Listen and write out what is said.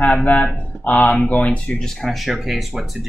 Have that. I'm going to just kind of showcase what to do.